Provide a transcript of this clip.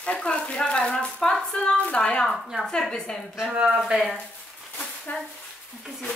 Eccola qui, raga, è una spazzola, dai, ah, serve sempre. Va bene. Aspetta. Anche se.